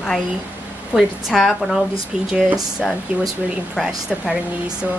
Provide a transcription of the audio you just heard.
I put a tab on all of these pages. He was really impressed apparently. So